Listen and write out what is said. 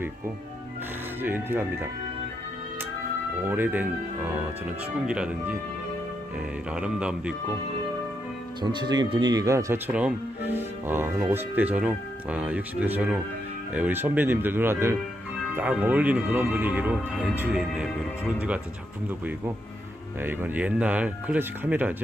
있고 아주 앤틱합니다. 오래된 저런 축음기라든지 이런 아름다움도 있고 전체적인 분위기가 저처럼 한 50대 전후, 60대 전후 우리 선배님들 누나들 딱 어울리는 그런 분위기로 다 연출되어 있네요. 이런 브론즈 같은 작품도 보이고 이건 옛날 클래식 카메라죠.